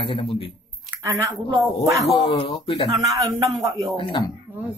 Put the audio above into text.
Teng pundi? Anak kula akeh kok. Oh, pinten? Anak 6 kok ya. 6.